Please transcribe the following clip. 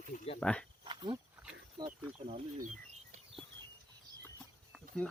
ไป